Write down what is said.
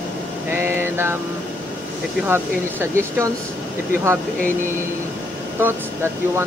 And if you have any suggestions, if you have any thoughts that you want